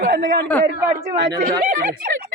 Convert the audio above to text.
വന്ന് കാണിച്ചു ചെരുപ്പ് അടിച്ചു മാറ്റി. പിന്നെന്താ?